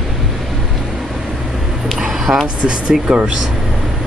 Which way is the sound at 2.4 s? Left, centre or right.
Right.